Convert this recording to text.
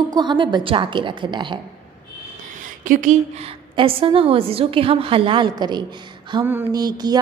को हमें बचा के रखना है, क्योंकि ऐसा ना हो अज़ीज़ों कि हम हलाल करें, हमने किया।